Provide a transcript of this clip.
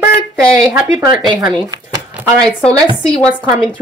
Birthday. Happy birthday, honey. All right, so let's see what's coming through.